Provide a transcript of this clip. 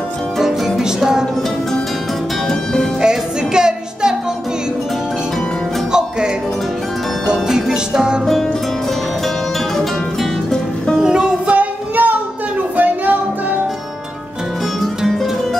Contigo estar. É se quero estar contigo ou quero contigo estar. Nuvem alta, nuvem alta.